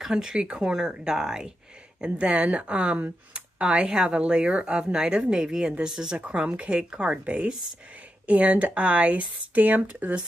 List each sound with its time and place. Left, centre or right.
0.0 s speech: centre; by 10.1 s right